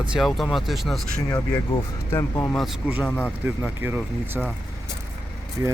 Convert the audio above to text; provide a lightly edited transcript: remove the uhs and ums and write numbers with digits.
Automatyczna skrzynia biegów, tempomat, skórzana aktywna kierownica.